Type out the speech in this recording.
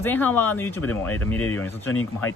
前半はYouTube でも、見れるようにそっちのリンクも入っ